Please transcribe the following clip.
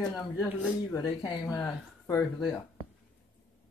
And them just leave, or they came when I first left?